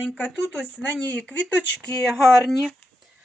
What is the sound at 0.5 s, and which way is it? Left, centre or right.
Speech, left.